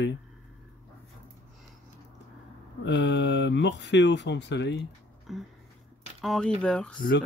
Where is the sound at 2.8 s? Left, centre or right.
Left.